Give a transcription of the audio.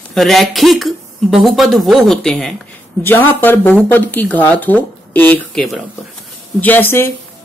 रैखिक बहुपद वो होते हैं जहां पर बहुपद की घात हो 1 के बराबर। जैसे